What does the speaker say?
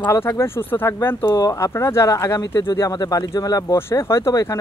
ভালো থাকবেন, সুস্থ থাকবেন। তো আপনারা যারা আগামীতে যদি আমাদের বাণিজ্য মেলা বসে, হয়তো বা এখানে।